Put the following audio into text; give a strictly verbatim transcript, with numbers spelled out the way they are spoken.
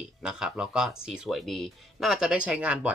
นะครับ แล้วก็สีสวยดี น่าจะได้ใช้งานบ่อย